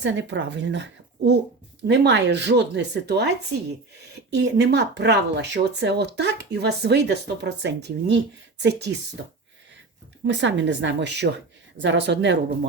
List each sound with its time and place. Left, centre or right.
0.0 s speech: right
10.2 s speech: right